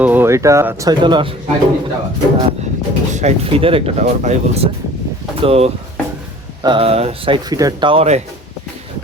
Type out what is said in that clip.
তো এটা ছয়তলার 60 ফিটের একটা টাওয়ার ভাই বলছে। তো 60 ফিটের টাওয়ারে।